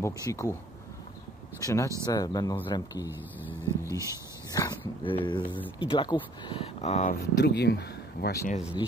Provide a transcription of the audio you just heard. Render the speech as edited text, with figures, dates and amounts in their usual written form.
Boksiku, skrzyneczce będą zrębki z iglaków, a w drugim właśnie z